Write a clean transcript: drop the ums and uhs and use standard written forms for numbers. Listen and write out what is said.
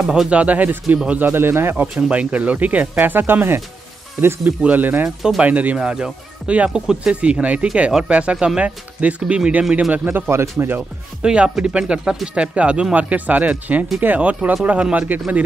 बहुत ज़्यादा है, रिस्क भी बहुत ज़्यादा लेना है, ऑप्शन बाइंग कर लो, ठीक है। पैसा कम है, रिस्क भी पूरा लेना है तो बाइनरी में आ जाओ। तो ये आपको खुद से सीखना है, ठीक है। और पैसा कम है, रिस्क भी मीडियम मीडियम रखना है तो फॉरेक्स में जाओ। तो ये आप पे डिपेंड करता है किस टाइप के आदमी। मार्केट सारे अच्छे हैं, ठीक है। और थोड़ा थोड़ा हर मार्केट में धीरे।